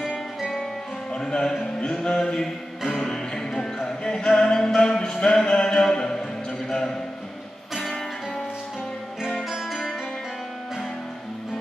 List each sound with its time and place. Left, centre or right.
1.1 s music: centre
2.1 s mantra: centre
2.9 s music: centre
6.7 s a sound: centre